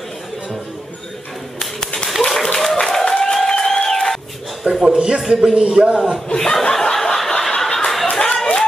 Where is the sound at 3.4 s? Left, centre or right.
Centre.